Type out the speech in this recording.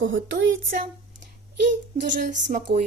Готується і дуже смакує.